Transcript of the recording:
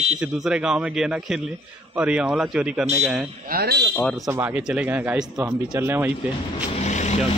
किसी दूसरे गांव में गेना खेलने और ये आंवला चोरी करने गए हैं और सब आगे चले गए हैं गाइस, तो हम भी चल रहे हैं वहीं पे।